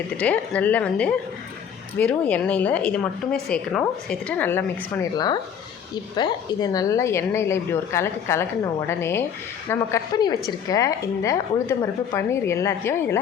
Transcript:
சேர்த்துட்டு நல்லா வந்து வெறும் எண்ணெயில் இது மட்டுமே சேர்க்கணும். சேர்த்துட்டு நல்லா மிக்ஸ் பண்ணிடலாம். இப்போ இதை நல்லா எண்ணெயில் இப்படி ஒரு கலக்கு கலக்குன உடனே நம்ம கட் பண்ணி வச்சுருக்க இந்த உளுத்தம்பருப்பு பன்னீர் எல்லாத்தையும் இதில்.